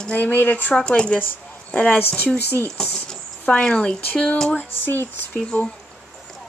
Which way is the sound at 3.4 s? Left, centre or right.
Centre.